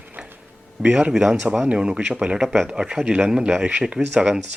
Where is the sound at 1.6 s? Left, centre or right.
Right.